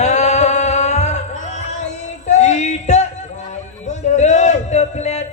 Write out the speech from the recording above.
Right. It. टपल्या.